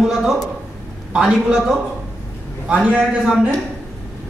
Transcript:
बोला तो पानी, बोला तो पानी आया क्या सामने?